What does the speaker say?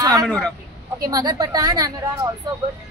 Amanora. Okay, Magarpatta and Amanora are also good.